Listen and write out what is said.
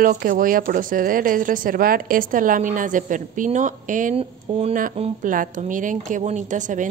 Lo que voy a proceder es reservar estas láminas de pepino en un plato. Miren qué bonitas se ven.